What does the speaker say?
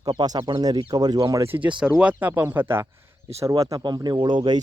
કપાસ આપણને રિકવર જોવા મળે છે. જે શરૂઆતના પંપ હતા એ શરૂઆતના પંપની ઓળો ગઈ.